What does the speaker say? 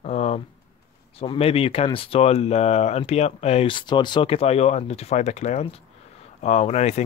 So maybe you can install npm, install SocketIO and notify the client when anything